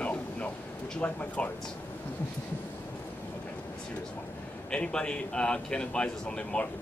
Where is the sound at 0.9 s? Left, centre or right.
Centre.